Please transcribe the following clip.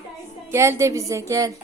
Gel de bize gel.